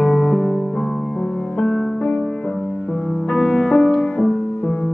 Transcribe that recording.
(no speech)